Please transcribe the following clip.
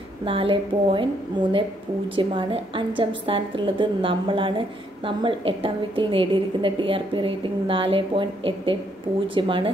4.30 ആണ്. അഞ്ചാം സ്ഥാനത്തുള്ളത് നമ്മളാണ്. നമ്മൾ എട്ടാം വീക്കിൽ നേടിയിരിക്കുന്ന TRP rating 4.80 ആണ്.